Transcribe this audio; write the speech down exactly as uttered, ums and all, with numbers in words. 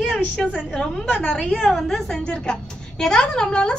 விஷயம் செஞ்சு, ரொம்ப நிறைய வந்து செஞ்சிருக்கேன். ஏதாவது நம்மளால.